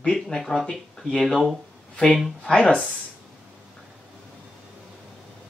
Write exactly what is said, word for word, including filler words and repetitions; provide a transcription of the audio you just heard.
Beet necrotic yellow vein virus.